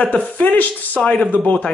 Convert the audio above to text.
At the finished side of the bow tie.